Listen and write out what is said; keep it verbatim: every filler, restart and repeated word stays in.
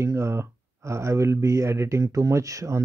Uh, I will be editing too much on.